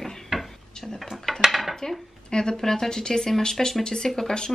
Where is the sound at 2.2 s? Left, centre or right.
Left.